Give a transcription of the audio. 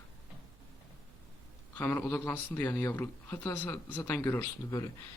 Kamera odaklansın da yani yavru. Hatta zaten görüyorsunuz böyle.